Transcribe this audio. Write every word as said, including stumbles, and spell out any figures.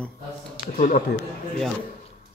It will appear. Yeah.